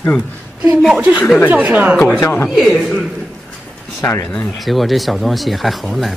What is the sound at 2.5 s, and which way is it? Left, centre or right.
Speech, centre.